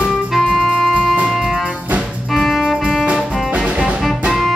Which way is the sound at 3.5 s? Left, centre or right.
Right.